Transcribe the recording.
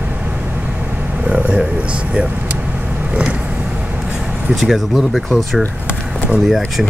Here it is. Yeah. Get you guys a little bit closer on the action.